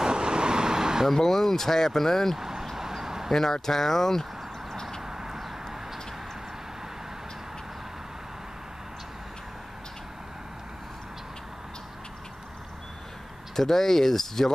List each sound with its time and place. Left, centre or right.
0.0 s vehicle: right
1.1 s speech: centre
2.3 s vehicle: centre
2.7 s a sound: centre
3.3 s speech: centre
5.0 s a sound: centre
13.6 s speech: centre